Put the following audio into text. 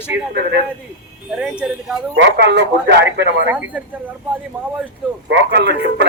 తీసుకునేది లేదు. సరైన చర్యలు కాదు. మోకాల్లో గుజ్జు ఆరిపోయిన వారికి, శాంతి చర్చలు జరపాలి. మావోయిస్టులు మోకాల్లో చెప్పులు.